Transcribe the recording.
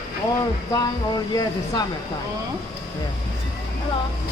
All time, all year, the summer time. Yeah. Hello.